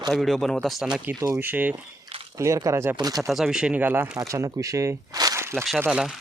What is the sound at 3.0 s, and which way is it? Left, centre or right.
Speech, right.